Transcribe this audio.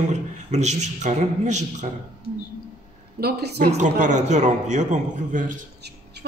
ما نجمش نقارن، نجم نقارن. Donc بال comparateur en hop en boucle ouverte.